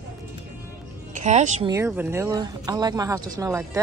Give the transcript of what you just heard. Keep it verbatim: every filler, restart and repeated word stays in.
Cashmere vanilla. I like my house to smell like that.